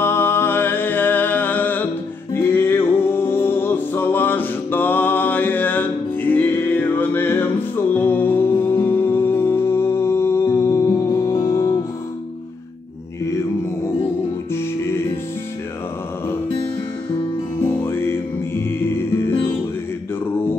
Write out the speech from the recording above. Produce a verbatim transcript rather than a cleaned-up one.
И услаждает дивным слух. Не мучайся, мой милый друг.